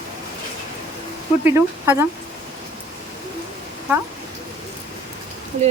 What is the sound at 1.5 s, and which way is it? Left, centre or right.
Speech, centre.